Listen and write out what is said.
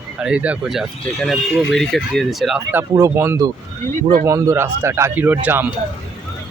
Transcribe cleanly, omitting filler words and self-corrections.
আর এই দেখো জাস্ট এখানে পুরো ব্যারিকেড দিয়ে দিয়েছে, রাস্তা পুরো বন্ধ, পুরো বন্ধ রাস্তা, টাকি রোড জাম।